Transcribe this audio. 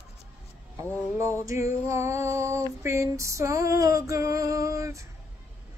Oh Lord, you have been so good.